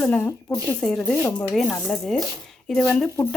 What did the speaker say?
புட்டு செய்கிறது ரொம்பவே நல்லது. இது வந்து புட்டு.